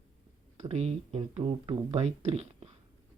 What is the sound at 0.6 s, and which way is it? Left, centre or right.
Speech, right.